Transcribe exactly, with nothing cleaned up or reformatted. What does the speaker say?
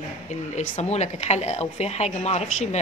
الصاموله كانت حلقة أو فيها حاجة ما أعرفش.